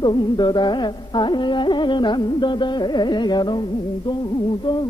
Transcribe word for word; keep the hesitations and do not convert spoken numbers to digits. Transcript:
Dum da da.